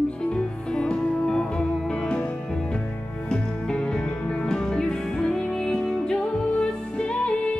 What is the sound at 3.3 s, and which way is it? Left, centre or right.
Music, centre.